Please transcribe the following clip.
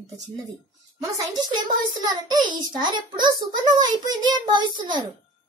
చిన్నది. మన సైంటిస్టులు ఏం భావిస్తున్నారంటే ఈ స్టార్ ఎప్పుడో సూపర్ నోవా అయిపోయింది అని భావిస్తున్నారు.